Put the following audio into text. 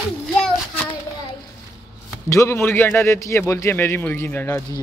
ये उठा ले आई। जो भी मुर्गी अंडा देती है बोलती है मेरी मुर्गी ने अंडा दी।